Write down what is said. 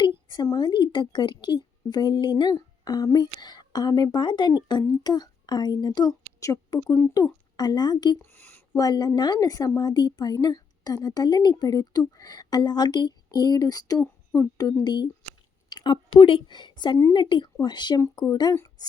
సమాధి దగ్గరికి వెళ్ళిన ఆమె ఆమె బాధని అంతా ఆయనతో చెప్పుకుంటూ అలాగే వాళ్ళ నాన్న సమాధి పైన తన తలని పెడుతూ అలాగే ఏడుస్తూ ఉంటుంది. అప్పుడే సన్నటి వర్షం కూడా.